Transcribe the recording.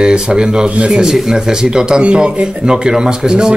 Sabiendo necesito tanto, no quiero más que ese.